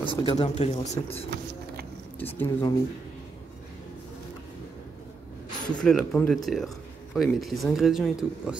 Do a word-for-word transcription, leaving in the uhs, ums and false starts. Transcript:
On va se regarder un peu les recettes. Qu'est-ce qu'ils nous ont mis? Souffler la pomme de terre. Oh, ils mettent les ingrédients et tout. Oh,